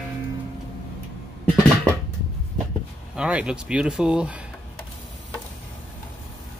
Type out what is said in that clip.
All right, looks beautiful.